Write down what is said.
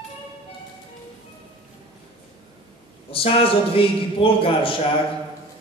A századvégi polgárság.